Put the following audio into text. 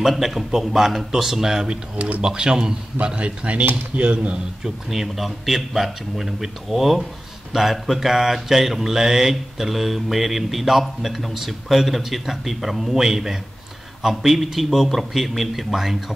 មិត្តដែលកំពុងបាននឹងទស្សនាវីដេអូរបស់ខ្ញុំបាទហើយថ្ងៃនេះយើងជួបគ្នាម្ដងទៀតបាទជាមួយនឹងវីដេអូដែលធ្វើការចែករំលែកទៅលើមេរៀនទី10នៅក្នុងសៀវភៅគណិតវិទ្យាថ្នាក់ទី6បាទអំពីវិធីបូកប្រភាគមានភាគបែងខុស។